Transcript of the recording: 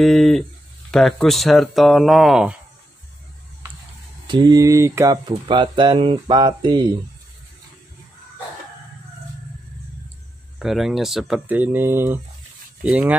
Bagus Hartono di Kabupaten Pati. Barangnya seperti ini. Ingat.